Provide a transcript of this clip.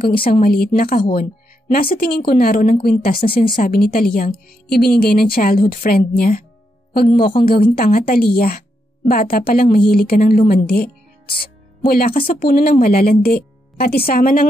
Kung isang maliit na kahon, nasa tingin ko naroon ang kwintas na sinasabi ni Taliang ibinigay ng childhood friend niya. Huwag mo akong gawing tanga, Talia. Bata pa lang mahilig ka ng lumandi. Tss, mula ka sa puno ng malalandi. At isama na